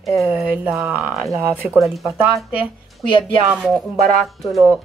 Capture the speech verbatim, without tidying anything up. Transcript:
eh, la, la fecola di patate. Qui abbiamo un barattolo.